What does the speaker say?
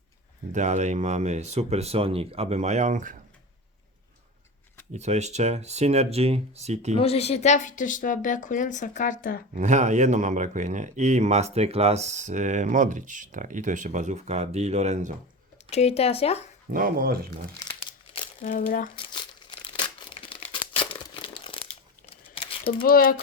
Dalej mamy Supersonic Aubameyang. I co jeszcze? Synergy City. Może się trafi też ta brakująca karta. A, jedno mam brakuje, nie? I Masterclass Modric. Tak, i to jeszcze bazówka Di Lorenzo. Czyli teraz ja? No możesz, możesz. Dobra. To było jak